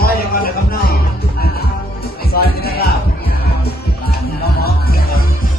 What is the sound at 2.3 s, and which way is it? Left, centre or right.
Music, left.